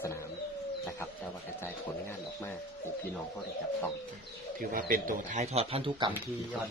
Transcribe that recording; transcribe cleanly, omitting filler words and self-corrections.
สนามนะครับ แต่ว่ากระจายผลงานออกมาให้พี่น้องเขาได้จับต้อง ถือว่าเป็นตัวถ่ายทอดพันธุกรรมที่ยอด